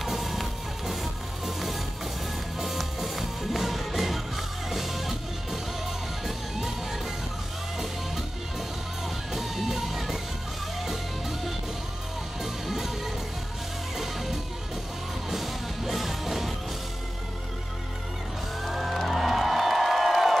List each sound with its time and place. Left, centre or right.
0.0 s music: centre
9.3 s music: centre
18.6 s music: centre